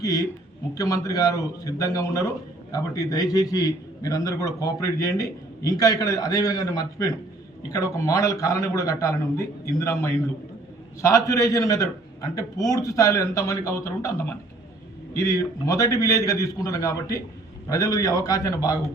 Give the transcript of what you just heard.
ముఖ్యమంత్రి గారు సిద్ధంగా ఉన్నారు. కాబట్టి దయచేసి మీరందరూ కూడా కోఆపరేట్ చేయండి. ఇంకా ఇక్కడ అదేవిధంగా నేను మర్చిపోయాను, ఇక్కడ ఒక మోడల్ కాలనీ కూడా కట్టాలని ఉంది. ఇందిరమ్మ ఇండ్లు సాచురేషన్ మెథడ్ అంటే పూర్తి స్థాయిలో ఎంతమందికి అవసరం ఉంటే అంతమందికి. ఇది మొదటి విలేజ్గా తీసుకుంటున్నాం కాబట్టి ప్రజలు ఈ అవకాశాన్ని బాగా.